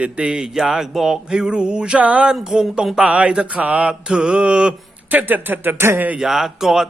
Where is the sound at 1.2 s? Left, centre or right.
Centre.